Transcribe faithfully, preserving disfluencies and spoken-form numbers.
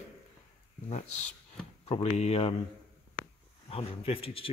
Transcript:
And that's probably um, a hundred and fifty to two.